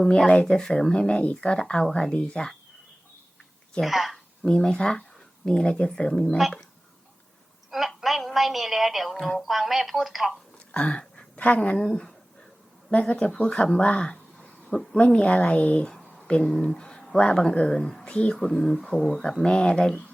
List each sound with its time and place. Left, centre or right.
0.0 s speech: centre
3.8 s speech: centre
4.4 s speech: centre
7.7 s a woman's voice: centre
10.7 s speech: left
11.8 s speech: centre
12.9 s speech: left
14.4 s a sound: centre
14.9 s speech: left
15.9 s a sound: centre
16.2 s speech: centre
18.3 s speech: centre
19.5 s speech: centre